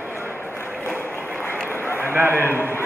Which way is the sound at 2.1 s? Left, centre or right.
Right.